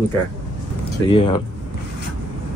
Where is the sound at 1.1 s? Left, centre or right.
Centre.